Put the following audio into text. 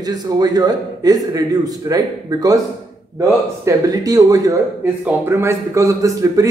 Over here is reduced, right? Because the stability over here is compromised because of the slippery.